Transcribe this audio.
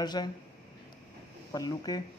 हैं पल्लू के।